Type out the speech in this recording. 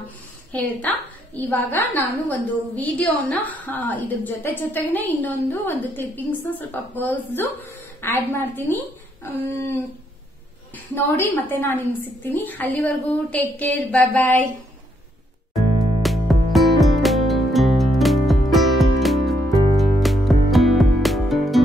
ಹೇಳ್ತಾ ಇವಾಗ ನಾನು ಒಂದು ವಿಡಿಯೋನ ಇದ್ರ ಜೊತೆ ಜೊತೆಗನೆ ಇನ್ನೊಂದು ಒಂದು ಕ್ಲಿಪ್ಪಿಂಗ್ಸ್ ಸ್ವಲ್ಪ ಪರ್ಲ್ಸ್ ಆಡ್ ಮಾಡ್ತೀನಿ, ನೋಡಿ. ಮತ್ತೆ ನಾನು ನಿಮ್ಗೆ ಸಿಗ್ತೀನಿ. ಅಲ್ಲಿವರೆಗೂ take care, bye bye.